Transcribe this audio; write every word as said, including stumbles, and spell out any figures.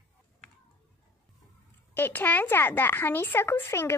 It turns out that Honeysuckle's finger